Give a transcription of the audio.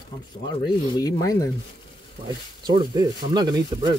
I'm sorry. We eat mine then. I sort of did. I'm not going to eat the bread.